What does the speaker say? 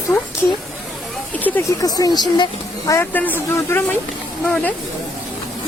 Soğuk ki 2 dakika suyun içinde ayaklarınızı durduramayıp böyle.